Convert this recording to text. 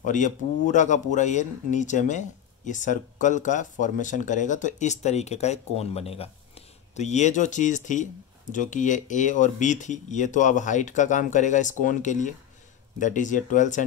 और ये पूरा का पूरा ये नीचे में ये सर्कल का फॉर्मेशन करेगा, तो इस तरीके का एक कोन बनेगा। तो ये जो चीज़ थी जो कि ये ए और बी थी, ये तो अब हाइट का काम करेगा इस कोन के लिए, that is ये 12।